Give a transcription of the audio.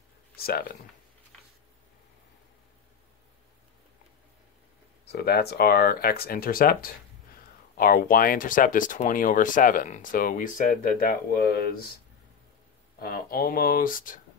7. So that's our x-intercept. Our y-intercept is 20 over 7. So we said that that was almost